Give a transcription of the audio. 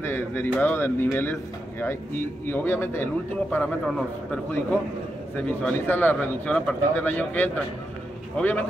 Derivado de niveles que hay y obviamente el último parámetro nos perjudicó, se visualiza la reducción a partir del año que entra. Obviamente.